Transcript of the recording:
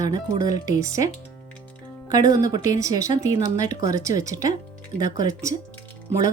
കൂടുതൽ ടേസ്റ്റ്. കടുക് ഒന്ന് പൊട്ടിയതിന് ശേഷം തീ നന്നായിട്ട് കുറച്ച് വെച്ചിട്ട് ഇതാ കുറച്ച് മുളക്.